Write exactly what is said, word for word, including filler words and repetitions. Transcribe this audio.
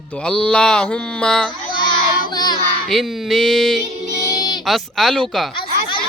আল্লাহুম্মা ইন্নী আসআলুকা।